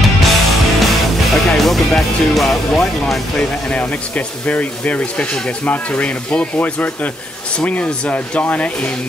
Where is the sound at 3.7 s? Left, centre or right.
Centre.